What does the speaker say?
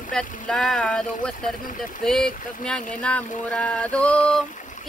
A tu lado o estar de defectos me han enamorado.